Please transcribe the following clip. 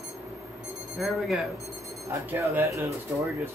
There we go. I tell that little story just